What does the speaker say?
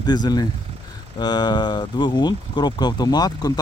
Дизельний двигун, коробка автомат.